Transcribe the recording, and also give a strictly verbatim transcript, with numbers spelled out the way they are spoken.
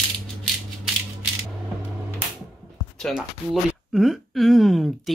Turn that bloody... Mm-mm.